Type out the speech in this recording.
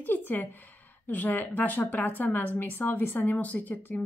Vidíte, že vaša práca má zmysel, vy sa nemusíte tým